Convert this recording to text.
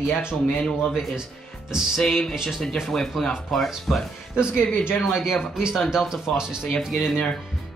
The actual manual of it is the same, it's just a different way of pulling off parts, but this will give you a general idea of, at least on Delta faucets, that you have to get in there.